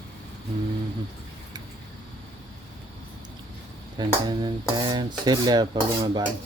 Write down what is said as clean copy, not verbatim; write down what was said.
แทนแทนแทนแทนเสร็จแล้วปะลุงไอ้บาน